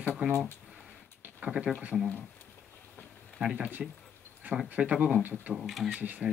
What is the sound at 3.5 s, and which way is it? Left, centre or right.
Speech, right.